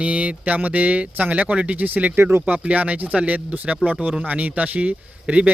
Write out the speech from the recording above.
आणि त्यामध्ये चांगल्या क्वालिटीची सिलेक्टेड रोपं आपली आणायची चालली आहेत दुसऱ्या प्लॉटवरून आणि इथं अशी.